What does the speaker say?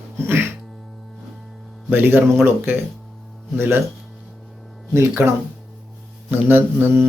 ബലികർമ്മങ്ങളൊക്കെ നിൽക്കണം.